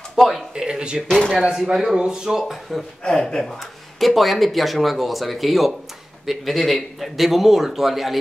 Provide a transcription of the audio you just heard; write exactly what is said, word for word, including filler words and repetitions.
Poi eh, le ceppette alla sipario rosso. Eh, beh, ma... Che poi a me piace una cosa, perché io, vedete, devo molto alle, alle